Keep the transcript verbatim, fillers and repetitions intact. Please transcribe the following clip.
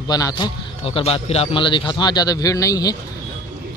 बनाता हूँ और बाद फिर आप मन ला दिखाता हूँ। आज ज़्यादा भीड़ नहीं है।